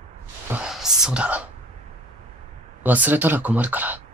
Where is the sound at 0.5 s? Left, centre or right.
Centre.